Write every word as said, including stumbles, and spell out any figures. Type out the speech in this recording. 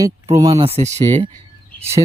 প্রমাণ আছে সে। সে।